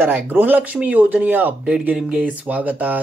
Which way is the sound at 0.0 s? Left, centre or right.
Right.